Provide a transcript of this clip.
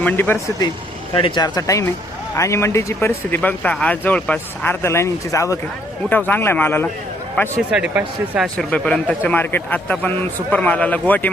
मंडी परिस्थिती, 4:30चा टाईम आहे आणि मंडीची परिस्थिती बघता आज जवळपास अर्धा लाईनीचीच आवक आहे. उठाव चांगला आहे मालाला. 500, 550, 600 रुपयेपर्यंतचे मार्केट आत्ता पण सुपर मालाला गुवाहाटी.